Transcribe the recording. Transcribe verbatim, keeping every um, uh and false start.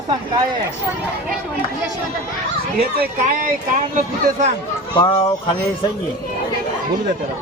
सांग काय आहे हे? ते काय आहे, काय आणलं तू ते सांग. पाव खाले संगी. बोलू द्या त्याला.